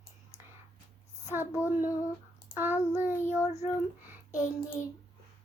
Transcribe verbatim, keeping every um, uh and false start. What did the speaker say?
Sabunu alıyorum. Eli.